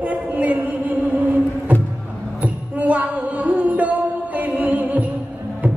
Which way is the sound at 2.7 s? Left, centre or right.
Right.